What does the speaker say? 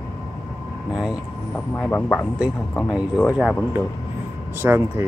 Đấy, lốc máy bẩn bẩn tí thôi, con này rửa ra vẫn được. Sơn thì.